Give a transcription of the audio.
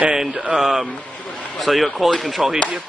And so you got quality control here. Do you have